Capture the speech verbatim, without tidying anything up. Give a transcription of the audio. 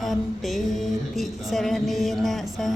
นเตติสรเนนะส